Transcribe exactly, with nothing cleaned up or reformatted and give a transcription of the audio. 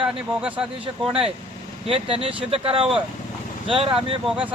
आणि बोगस आदिवासी कोण आहे हे त्यांनी सिद्ध करावं. जर आम्ही बोगस.